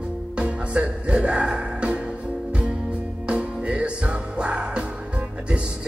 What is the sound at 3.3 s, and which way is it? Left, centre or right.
Music, right.